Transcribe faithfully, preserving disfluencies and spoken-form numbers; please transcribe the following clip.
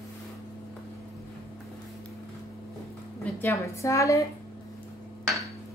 Mettiamo il sale.